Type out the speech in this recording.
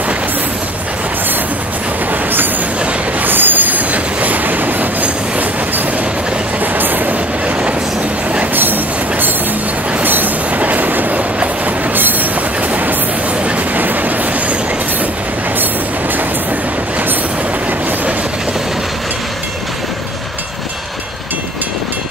(no speech)